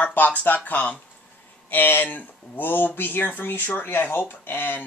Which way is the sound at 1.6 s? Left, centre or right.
Left.